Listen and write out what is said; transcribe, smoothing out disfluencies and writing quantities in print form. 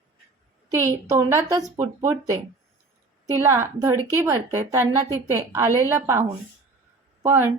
ती तोंडातच पुटपुटते. तिला धडकी भरते त्यांना तिथे आलेलं पाहून. पण.